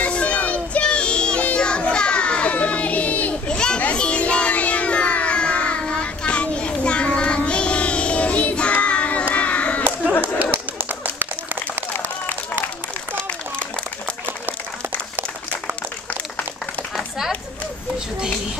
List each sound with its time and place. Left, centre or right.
0.0 s music: left
3.4 s children playing: centre
3.8 s child singing: left
9.3 s a sound: left
10.8 s run: right